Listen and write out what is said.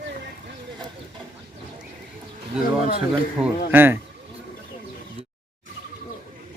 0174। হ্যাঁ।